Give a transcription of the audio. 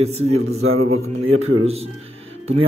Ücretsiz yıldızname bakımını yapıyoruz. Bunu